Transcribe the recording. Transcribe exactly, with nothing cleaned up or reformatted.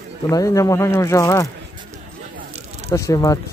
Tụi nó nhưng mà nó nhau ra là ta sẽ mà.